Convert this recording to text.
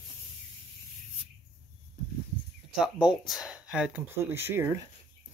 The top bolt had completely sheared.